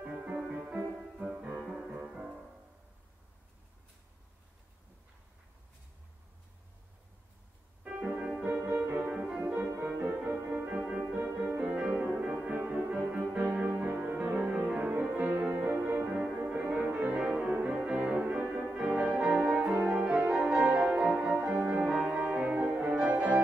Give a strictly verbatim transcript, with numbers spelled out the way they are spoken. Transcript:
(no speech)